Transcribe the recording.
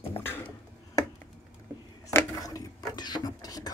Gut. Hier ist noch die Bitte schnapp dich.